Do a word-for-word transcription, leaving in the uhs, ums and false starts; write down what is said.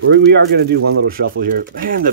We are gonna do one little shuffle here. Man, the